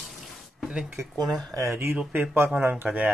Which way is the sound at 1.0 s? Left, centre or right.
Right.